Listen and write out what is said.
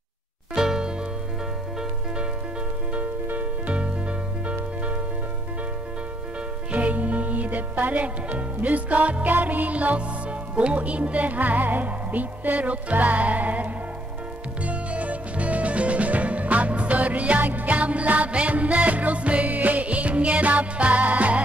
Hej deppare, nu skakar vi loss. Gå inte här, bitter och tvär. Att sörja gamla vänner och snö är ingen affär.